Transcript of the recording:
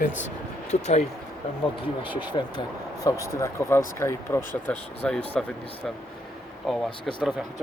Więc tutaj modliła się święta Faustyna Kowalska i proszę też za jej wstawiennictwem o łaskę zdrowia.